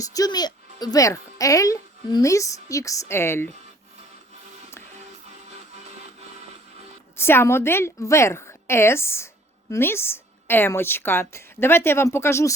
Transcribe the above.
Костюмі верх L, низ XL. Ця модель верх S, низ М. Давайте я вам покажу.